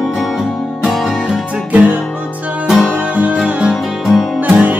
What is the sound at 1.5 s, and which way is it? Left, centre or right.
Music, right.